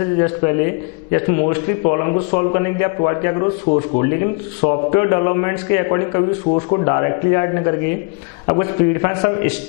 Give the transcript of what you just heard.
Just पहले just mostly problem को solve करने के लिए आप प्रोवाइड क्या करो, सोर्स कोड। लेकिन सॉफ्टवेयर डेवलपमेंट्स के अकॉर्डिंग कभी source code directly add न करके आपको प्रीडिफाइन सम।